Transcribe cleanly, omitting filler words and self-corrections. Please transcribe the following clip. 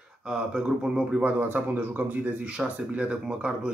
Pe grupul meu privat de WhatsApp, unde jucăm zi de zi 6 bilete cu măcar 2.